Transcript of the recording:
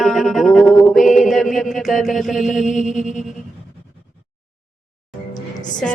गो वेदवित्कविः.